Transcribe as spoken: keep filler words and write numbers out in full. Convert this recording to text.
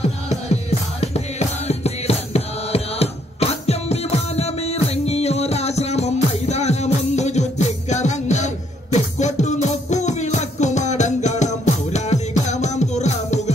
ആദ്യം വിമാനമിറങ്ങിയോരാശ്രമം മൈതാനമൊന്നു ചുറ്റിക്കറങ്ങാം. തെക്കോട്ടു നോക്കൂ വിളക്കുമാടം കാണാം പൗരാണികമാം തുറമുഖം.